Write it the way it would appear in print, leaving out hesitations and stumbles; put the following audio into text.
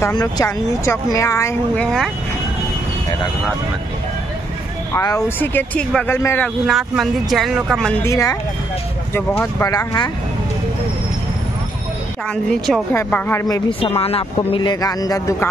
तो हम लोग चांदनी चौक में आए हुए हैं, रघुनाथ मंदिर, और उसी के ठीक बगल में रघुनाथ मंदिर जैन लोग का मंदिर है जो बहुत बड़ा है। चांदनी चौक है, बाहर में भी सामान आपको मिलेगा, अंदर दुकान।